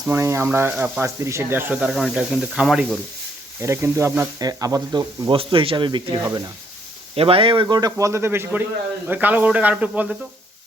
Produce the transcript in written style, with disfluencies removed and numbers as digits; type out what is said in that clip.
মানে আমরা 5 30-এ 150, তার কারণ এটা কিন্তু খামারি গরু, এটা কিন্তু আপনার আপাতত গোস্ত হিসাবে বিক্রি হবে না। এ ভাই, ওই গরুটা পল দিতে বেশি করি, ওই কালো গরুটাকে আর একটু পল দিত।